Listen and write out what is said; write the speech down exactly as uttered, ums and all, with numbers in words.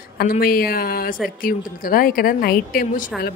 Annamayya circle ఉంటుంది కదా, ఇక్కడ నైట్ టైము చాలా.